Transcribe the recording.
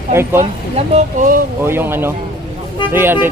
Aircon? Lamok, oh. O yung ano, 300.